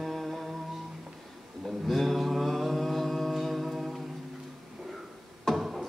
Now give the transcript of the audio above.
In the mirror.